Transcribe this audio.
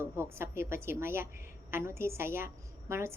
6 Sabbe pacchimāya anudisāya manussā